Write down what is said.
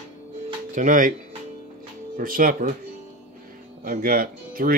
Tonight, for supper, I've got 3